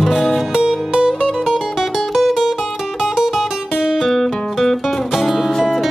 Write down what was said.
(no speech)